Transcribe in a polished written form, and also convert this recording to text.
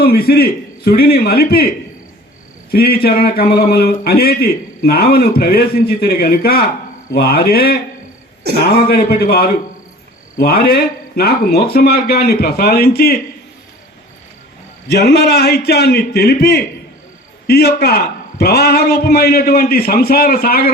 విసిరి సుడిని మలిపి శ్రీచరణ కమలములు అనేటి నామను ప్రవేశించితిరి గనుక వారే నామగడిపటి వారు. వారే నాకు మోక్ష మార్గాన్ని ప్రసాదించి జన్మరాహిత్యాన్ని తెలిపి ఈ యొక్క ప్రవాహ రూపమైనటువంటి సంసార సాగర.